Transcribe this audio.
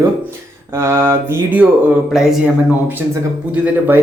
Video play ചെയ്യാൻ പറ്റുന്ന options ഒക്കെ പുതിയതായിട്ട്.